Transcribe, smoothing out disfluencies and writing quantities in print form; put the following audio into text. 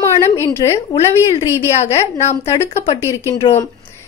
அவமானம் என்று உளவியல் ரீதியாக நாம் தடுக்கப்பட்டிருக்கின்றோம்.